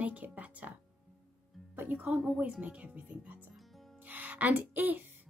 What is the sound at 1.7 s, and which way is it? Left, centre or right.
A woman's voice, right.